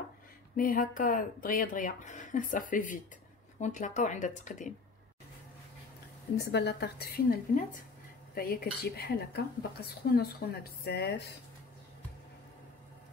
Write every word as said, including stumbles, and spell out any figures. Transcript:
Mais هكا دغيا دغيا ça fait vite. ونتلاقاو عند التقديم. بالنسبة la tarte fine البنات، فهي كتجي بحال هكا، باقا سخونة سخونة بزاف.